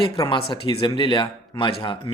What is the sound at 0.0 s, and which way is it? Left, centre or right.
Speech, centre.